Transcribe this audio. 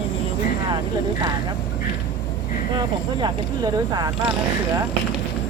มีเรือวิ่งผ่านนี่เรือโดยสารครับ ก็ผมก็อยากจะขึ้นเรือโดยสารบ้างนะเสือ